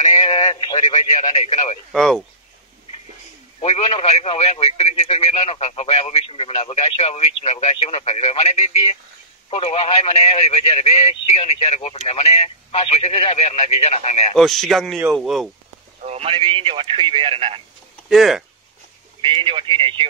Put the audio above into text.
माने ओरैबायदि आदा नै खोनाबाय? औ। बयबो होनहरखाजोबखाबाय आंखौ, एक्ट्रिसफोर मेरला होनहरखाबाय, आब' बिसम्बिमोनाबो गासिबो, आब' मिथिमोनाबो गासिबो होनहरखाजोबबाय। माने बे फट'आहाय माने ओरैबायदि आरो बे सिगांनिसो आरो गथ'नाया माने 5 बोसोरसो जाबाय आरो ना बे जाना थांनाया। औ सिगांनि। औ औ। औ माने बे हिनजावा थैबाय आरो ना। ए। बे हिनजावा थैनायसै।